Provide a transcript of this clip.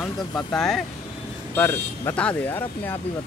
तो पता है, पर बता दे यार, अपने आप ही बता।